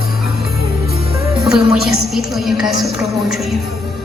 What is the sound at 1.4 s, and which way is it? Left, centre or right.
A woman's voice, centre.